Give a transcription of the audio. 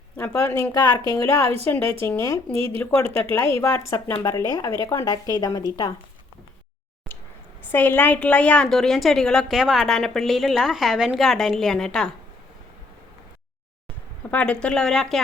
അപ്പോൾ നിങ്ങൾക്ക് ആർക്കെങ്കിലും ആവശ്യമുണ്ട് വെച്ചെങ്കിൽ നീ ഇതിൽ കൊടുത്തിട്ടുള്ള ഈ വാട്സപ്പ് നമ്പറിൽ അവരെ കോൺടാക്ട് ചെയ്താൽ മതി കേട്ടോ. സെയിലായിട്ടുള്ള ഈ ആന്തൂറിയം ചെടികളൊക്കെ വാടാനപ്പള്ളിയിലുള്ള ഹെവൻ ഗാർഡനിലാണ് കേട്ടോ. അപ്പോൾ അടുത്തുള്ളവരൊക്കെ.